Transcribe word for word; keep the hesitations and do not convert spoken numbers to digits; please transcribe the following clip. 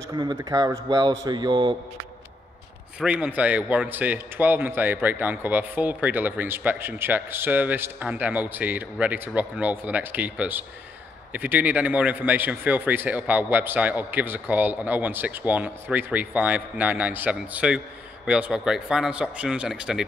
Coming with the car as well, so your three month A A warranty, twelve month A A breakdown cover, full pre-delivery inspection check, serviced and M O T'd, ready to rock and roll for the next keepers. If you do need any more information, feel free to hit up our website or give us a call on oh one six one, three three five, nine nine seven two. We also have great finance options and extended